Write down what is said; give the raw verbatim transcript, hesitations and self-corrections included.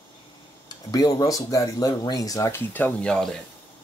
Bill Russell got eleven rings, and I keep telling y'all that.